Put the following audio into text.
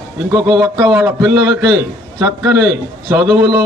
ఇంకొక ఒక్క వాళ్ళ పిల్లలకి చక్కని చదువులు.